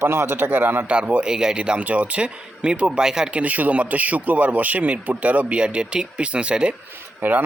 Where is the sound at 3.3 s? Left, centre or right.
Right.